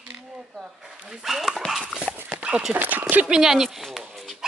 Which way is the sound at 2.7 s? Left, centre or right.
Right.